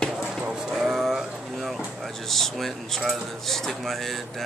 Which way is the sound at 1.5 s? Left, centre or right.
Centre.